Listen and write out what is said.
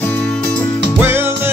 Well,